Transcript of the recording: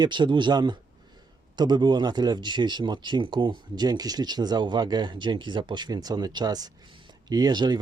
Nie przedłużam. To by było na tyle w dzisiejszym odcinku. Dzięki śliczne za uwagę, dzięki za poświęcony czas. Jeżeli